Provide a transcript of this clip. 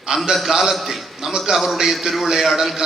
அந்த காலத்தில் நமக்கு அவருடைய திருவிளையாடல்,